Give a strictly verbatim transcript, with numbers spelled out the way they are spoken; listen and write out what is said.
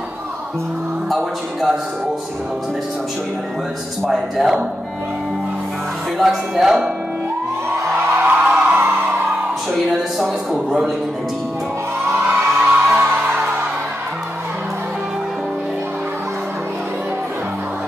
I want you guys to all sing along to this because I'm sure you know the words. It's by Adele. Who likes Adele? I'm sure you know this song. It's called Rolling in the Deep.